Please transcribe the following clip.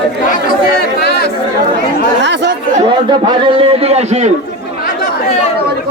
Final নিয়ে এদিকে আসেন।